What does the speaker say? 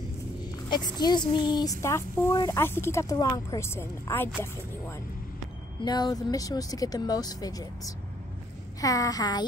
Excuse me, staff board? I think you got the wrong person. I definitely won. No, the mission was to get the most fidgets. Ha ha.